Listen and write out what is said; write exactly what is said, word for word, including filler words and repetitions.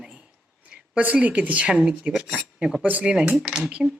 नाही. पचली किती छान निघते बरं का. हे का, पचली नाही आणखीन.